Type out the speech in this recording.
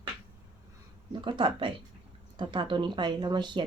แล้วก็ตัดไป ตัดตาตัวนี้ไปแล้วมาเขียน